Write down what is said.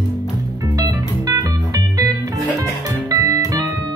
(no speech)